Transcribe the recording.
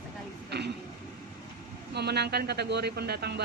Sekali. Memenangkan kategori pendatang.